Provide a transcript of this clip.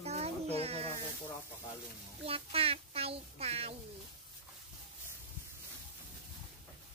Ora bakal lunga. Ya kakai kai.